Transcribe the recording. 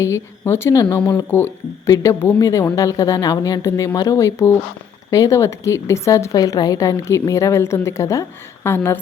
నోచిన నోములకు బిడ్డ భూమి మీదే ఉండాలి కదా అని అవని అంటుంది. మరోవైపు వేదవతికి డిశ్చార్జ్ ఫైల్ రాయటానికి మీరా వెళ్తుంది కదా, ఆ నర్స్.